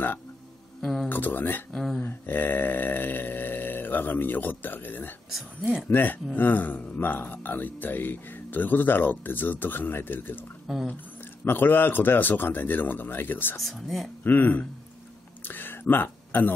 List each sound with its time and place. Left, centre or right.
0.7 s speech: centre
1.0 s speech: left
1.7 s speech: centre
2.0 s speech: left
10.7 s speech: centre
11.4 s speech: left
13.6 s speech: centre
14.2 s speech: left
15.4 s a sound: left